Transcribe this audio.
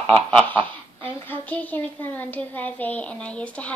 I'm Cupcake Unicorn 1258, and I used to have.